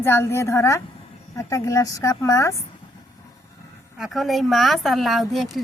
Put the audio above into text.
জাল দিয়ে ধরা একটা গ্লাস কাপ মাছ। এখন এই মাছ আর লাউ দিয়ে একটি